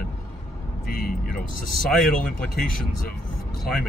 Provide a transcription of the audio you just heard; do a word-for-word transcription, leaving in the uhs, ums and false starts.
The, you know, societal implications of climate.